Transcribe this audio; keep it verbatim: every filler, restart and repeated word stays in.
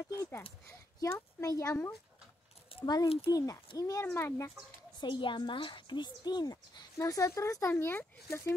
Vaquitas. Yo me llamo Valentina y mi hermana se llama Cristina. Nosotros también los